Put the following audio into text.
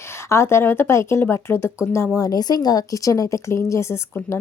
ఆ తర్వాత పైకి వెళ్ళి బట్టలు ఉతుక్కుందాము అనేసి ఇంకా కిచెన్ అయితే క్లీన్ చేసేసుకుంటున్నాను.